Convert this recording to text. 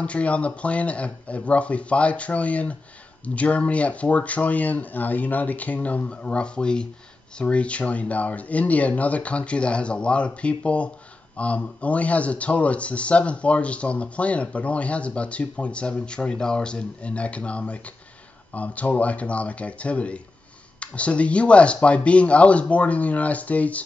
Country on the planet at roughly 5 trillion, Germany at 4 trillion, United Kingdom roughly $3 trillion. India, another country that has a lot of people, only has a total, it's the seventh largest on the planet, but only has about $2.7 trillion in total economic activity. So the U.S., by being, I was born in the United States.